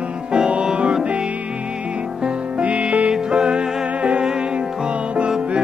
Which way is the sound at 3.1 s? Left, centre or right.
Centre.